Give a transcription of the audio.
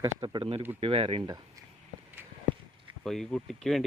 കഷ്ടപ്പെടുന്ന ഒരു കുട്ടി വേറെ ഉണ്ട്. അപ്പോൾ ഈ കുട്ടിക്ക് വേണ്ടി.